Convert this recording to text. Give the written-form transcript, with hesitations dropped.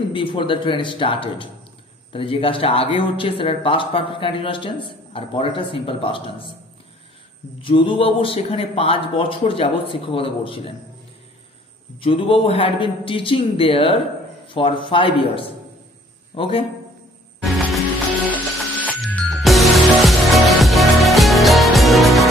Before the train started. তাহলে যে কাজটা আগে হচ্ছে সেটার past perfect continuous tense, আর পরেরটা simple past tense. যদুবাবু সেখানে 5 বছর যাবৎ শিক্ষকতা করছিলেন। Jadubabu had been teaching there for 5 years. Okay.